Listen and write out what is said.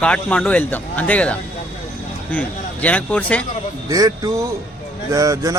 కాఠ్మండు వెళ్తాం అంతే కదా. జనక్పూర్ సే డే 2.